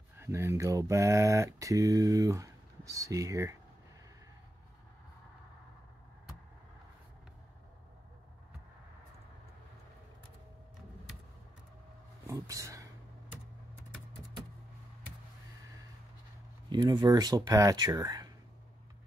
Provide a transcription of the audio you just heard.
And then go back to, let's see here. Oops. Universal Patcher.